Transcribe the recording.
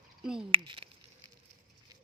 นี่